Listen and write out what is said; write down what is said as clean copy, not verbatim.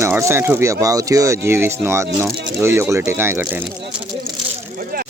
68 રૂપિયા ભાવ થયો G20નો આજનો. જોઈ લો, ક્વોલિટી કાંઈ ઘટે નહીં.